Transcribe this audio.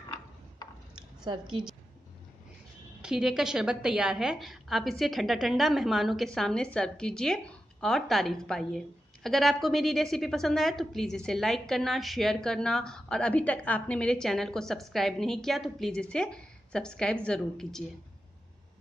सर्व कीजिए। खीरे का शरबत तैयार है। आप इसे ठंडा ठंडा मेहमानों के सामने सर्व कीजिए और तारीफ़ पाइए। अगर आपको मेरी रेसिपी पसंद आए तो प्लीज़ इसे लाइक करना, शेयर करना और अभी तक आपने मेरे चैनल को सब्सक्राइब नहीं किया तो प्लीज़ इसे सब्सक्राइब ज़रूर कीजिए।